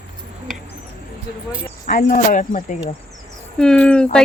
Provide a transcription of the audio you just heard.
ಅಲ್ಲಿ ನೋಡ ಎಷ್ಟು ಮಟ್ಟಿಗೆ.